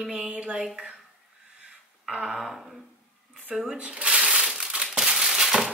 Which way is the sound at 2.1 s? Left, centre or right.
Centre.